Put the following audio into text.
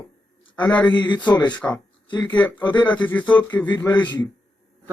енергії від сонечка, тільки 11% від мережі.